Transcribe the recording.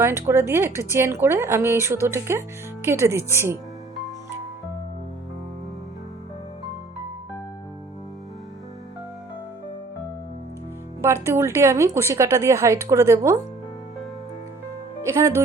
Joint করে দিয়ে একটি চেন করে আমি এই সুতোটিকে কেটে দিচ্ছি। বাড়তি উল্টে আমি কুশি কাটা দিয়ে হাইট করে দেব। এখানে দুই